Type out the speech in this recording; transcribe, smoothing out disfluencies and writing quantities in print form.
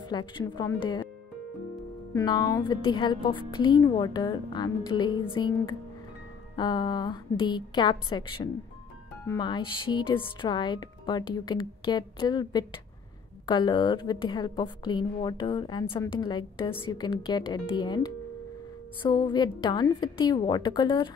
Reflection from there. Now with the help of clean water, I'm glazing the cap section. My sheet is dried, but you can get a little bit color with the help of clean water, and something like this you can get at the end. So we are done with the watercolor.